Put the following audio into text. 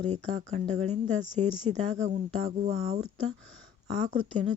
ರೇಖಾಖಂಡಗಳಿಂದ ಸೇರಿಸಿದಾಗ ಉಂಟಾಗುವ ಆವೃತ್ತ ಆಕೃತಿಯನ್ನು.